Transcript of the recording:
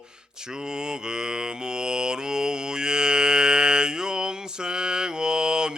죽음 후에 영생.